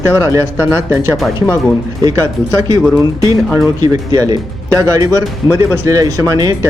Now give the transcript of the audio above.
रस्त्यावर आले असताना त्यांच्या पाठीमागून एका दुचाकीवरून तीन अनोळखी व्यक्ती आले. त्या गाडीवर मध्ये बसलेल्या इसमाने.